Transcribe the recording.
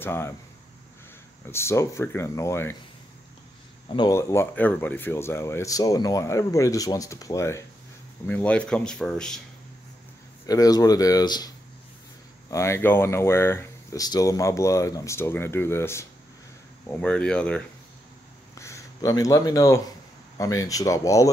Time. It's so freaking annoying. I know everybody feels that way. It's so annoying. Everybody just wants to play. I mean, life comes first. It is what it is. I ain't going nowhere. It's still in my blood. I'm still going to do this one way or the other. But, I mean, let me know. I mean, should I wall